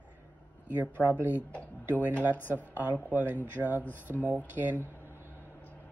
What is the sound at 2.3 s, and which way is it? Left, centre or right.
Speech, left.